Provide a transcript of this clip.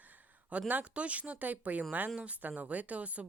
Однак точно та й поіменно встановити особу.